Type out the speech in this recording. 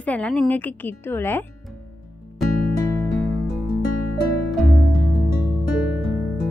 എല്ലാം നിങ്ങൾക്ക് കിട്ടൂലേ.